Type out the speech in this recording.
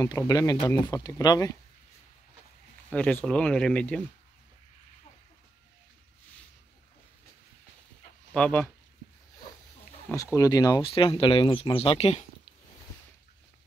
Probleme, dar nu foarte grave. Le rezolvăm, le remediem. Baba, masculul din Austria, de la Ionuț Marzache.